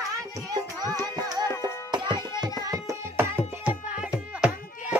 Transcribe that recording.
के धन हो। जाए जाने जाते बाड़ू हमके।